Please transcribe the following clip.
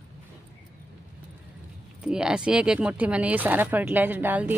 तो ये ऐसे एक एक मुट्ठी मैंने ये सारा फर्टिलाइज़र डाल दिया।